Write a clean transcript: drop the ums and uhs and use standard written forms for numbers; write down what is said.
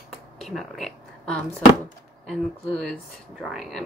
Came out okay. And the glue is drying.